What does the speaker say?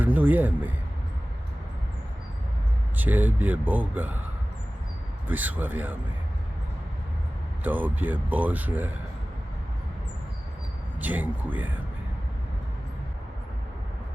Marnujemy. Ciebie, Boga, wysławiamy. Tobie, Boże, dziękujemy.